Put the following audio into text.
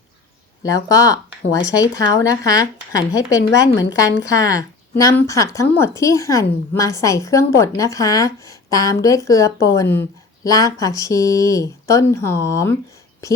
แล้วก็หัวไชเท้านะคะ หั่นให้เป็นแว่นเหมือนกันค่ะนำผักทั้งหมดที่หั่นมาใส่เครื่องบดนะคะ ตามด้วยเกลือป่น รากผักชี ต้นหอม